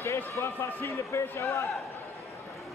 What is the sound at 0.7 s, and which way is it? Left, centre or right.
Speech, left.